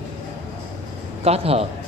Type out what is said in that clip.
Có thật.